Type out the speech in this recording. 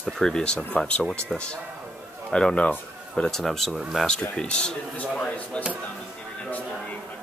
The previous M5, so what's this? I don't know, but it's an absolute masterpiece. This car is listed on the internet.